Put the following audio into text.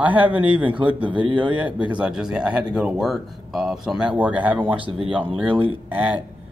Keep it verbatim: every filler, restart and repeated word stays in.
I haven't even clicked the video yet because I just I had to go to work. Uh, so I'm at work. I haven't watched the video. I'm literally at